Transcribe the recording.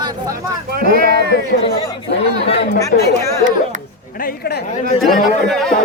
ಅಧ್ಯಕ್ಷರು ನವೀನ್ ಖಾನ್ ಮತ್ತು.